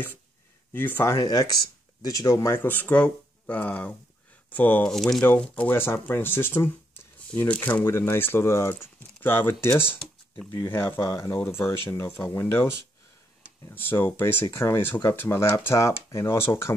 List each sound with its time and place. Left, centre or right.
0.7 s speech: left
1.0 s speech: left
4.8 s speech: centre
5.3 s speech: centre
5.7 s speech: left
7.8 s speech: left
13.7 s speech: left